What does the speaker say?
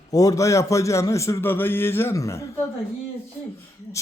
Orada yapacağını şurada da yiyeceksin mi? Burada da yiyecek.